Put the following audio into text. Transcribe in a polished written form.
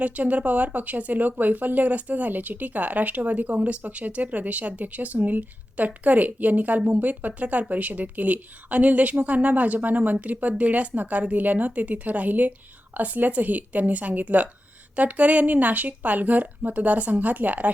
शरदचंद्र पवार पक्षाचे लोक वैफल्यग्रस्त झाल्याची टीका राष्ट्रवादी काँग्रेस पक्षाचे प्रदेशाध्यक्ष सुनील तटकरे यांनी काल मुंबईत पत्रकार परिषदेत केली. अनिल देशमुखांना भाजपानं मंत्रिपद देण्यास नकार दिल्यानं ते तिथं राहिले असल्याचंही त्यांनी सांगितलं. तटकरे यांनी नाशिक पालघर मतदारसंघातल्या.